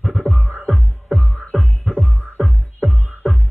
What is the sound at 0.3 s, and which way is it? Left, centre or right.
Music, right.